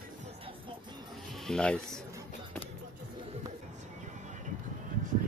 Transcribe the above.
Nice.